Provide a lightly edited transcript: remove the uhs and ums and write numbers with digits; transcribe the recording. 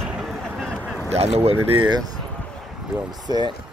Y'all know what it is. We're on the set.